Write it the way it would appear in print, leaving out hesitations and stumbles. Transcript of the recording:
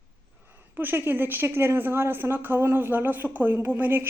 Bu şekilde çiçeklerinizin arasına kavanozlarla su koyun. Bu melek.